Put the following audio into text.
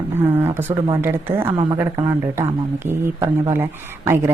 അപ്പോൾ സുടുമോന്റെ അടുത്ത് അമ്മമ്മ കിടക്കണുണ്ട് കേട്ടോ. അമ്മമ്മയ്ക്ക് ഈ പറഞ്ഞ പോലെ മൈഗ്രെയിൻ.